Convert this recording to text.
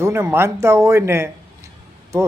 માનતા હોય ને તો.